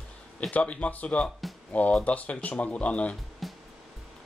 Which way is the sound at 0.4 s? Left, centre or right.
Left.